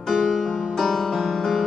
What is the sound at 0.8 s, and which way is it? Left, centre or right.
Music, centre.